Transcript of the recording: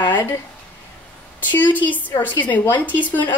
Add 1 teaspoon